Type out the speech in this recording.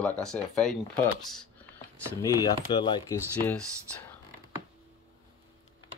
Like I said, Phadin Pups, to me, I feel like it's just